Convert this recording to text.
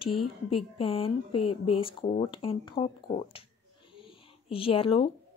Big Ben base coat and top coat. Yellow.